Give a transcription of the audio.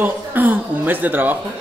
Un mes de trabajo.